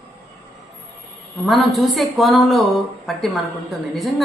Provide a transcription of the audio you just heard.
మనం చూసే కోణంలో పట్టి మనకు ఉంటుంది. నిజంగా.